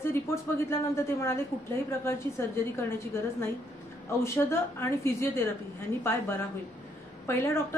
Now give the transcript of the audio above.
Reports बघितल्यानंतर ते म्हणाले, कुठल्याही प्रकारची सर्जरी करण्याची गरज नाही, औषधं आणि फिजिओथेरपी ह्यांनी पाय बरा होईल. पहिल्या डॉक्टर.